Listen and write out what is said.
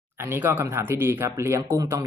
อันนี้ก็คำถามที่ดีครับเลี้ยงกุ้งต้อง